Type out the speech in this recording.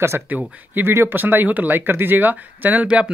कर सकते हो। ये वीडियो पसंद आई हो तो लाइक कर दीजिएगा। चैनल पे आप।